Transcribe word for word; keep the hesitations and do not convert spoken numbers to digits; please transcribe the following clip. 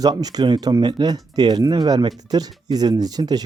yüz altmış kilonewton metre değerini vermektedir. İzlediğiniz için teşekkür.